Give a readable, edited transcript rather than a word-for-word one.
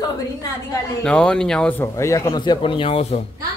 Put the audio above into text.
Sobrina, dígale. No, Niña Oso. Ella es conocida por Niña Oso.